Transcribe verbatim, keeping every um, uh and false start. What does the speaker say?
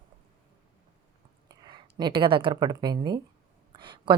నీట్గా దగ్గర పడిపోయింది.